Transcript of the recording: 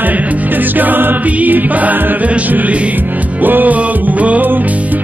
It's gonna be fine eventually. Whoa, whoa.